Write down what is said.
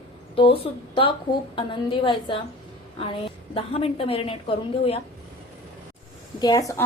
तो सुद्धा खूप आनंदी व्हायचा. आणि 10 मिनटं मॅरिनेट करून घेऊया. गॅस.